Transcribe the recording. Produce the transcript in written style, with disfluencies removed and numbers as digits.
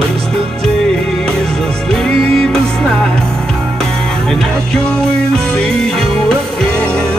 Wasted days and sleepless nights, and I can't wait to see you again.